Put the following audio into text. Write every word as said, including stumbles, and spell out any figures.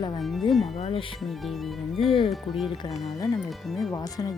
வந்து மகாலட்சுமி தேவி வந்து குடியிருக்கிறனால நம்ம எப்பவுமே வாசனை.